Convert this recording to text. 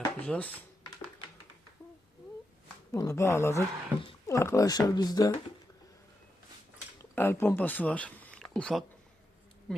Yapacağız. Bunu bağladık. Arkadaşlar, bizde el pompası var. Ufak.